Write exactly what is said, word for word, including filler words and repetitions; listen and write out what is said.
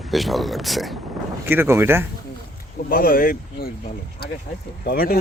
বেশ ভালো লাগছে। কীরকম এটা? খুব ভালো, এই ভালো। টমেটো।